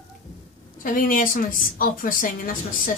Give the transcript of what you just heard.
So if you can hear someone's opera singing, that's my sister.